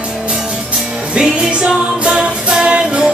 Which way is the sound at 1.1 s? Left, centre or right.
Centre.